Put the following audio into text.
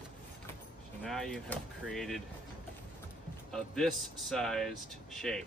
So now you have created a this sized shape.